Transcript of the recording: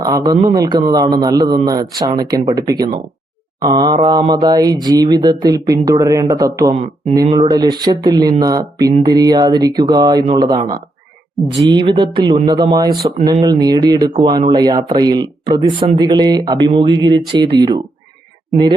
അകന്നു നിൽക്കുന്നതാണ് നല്ലതെന്ന് ചാണക്യൻ പഠിപ്പിക്കുന്നു. ആറാമതായി ജീവിതത്തിൽ പിന്തുടരേണ്ട തത്വം നിങ്ങളുടെ ലക്ഷ്യത്തിൽ നിന്ന് പിന്തിരിയാതിരിക്കുക എന്നുള്ളതാണ്. ജീവിതത്തിൽ ഉന്നതമായ സ്വപ്നങ്ങൾ നേടിയെടുക്കുവാനുള്ള യാത്രയിൽ പ്രതിസന്ധികളെ അഭിമുഖീകരിച്ചേ തീരൂ.